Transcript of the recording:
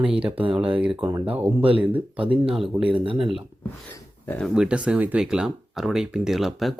ஈரப்பதம் எவ்வளோ இருக்கணும்டா 9லேருந்து 14க்குள்ளே இருந்தால் நல்லா வீட்டை சேமித்து வைக்கலாம். அறுவடை பிந்தைய இழப்பை.